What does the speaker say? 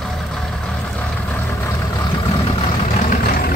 (no speech)